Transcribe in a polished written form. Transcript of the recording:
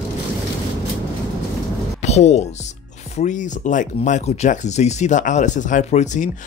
Pause. Freeze like Michael Jackson. So you see that aisle that says high protein?